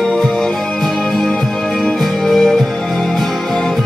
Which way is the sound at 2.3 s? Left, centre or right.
Centre.